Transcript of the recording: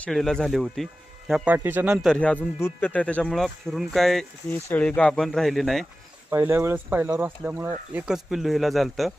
शेळीला झाली होती. ह्या पाठीच्या नंतर हे अजून दूध पित आहे, त्याच्यामुळं फिरून काय ही शेळी गाभण राहिली नाही. पहिल्या वेळेस पहिला असल्यामुळं एकच पिल्लू हिला झालं.